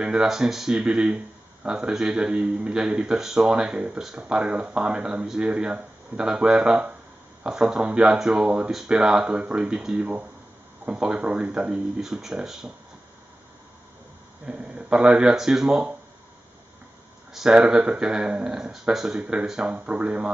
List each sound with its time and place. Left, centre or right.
0.0 s speech: centre
12.0 s speech: centre
14.4 s speech: centre
17.3 s speech: centre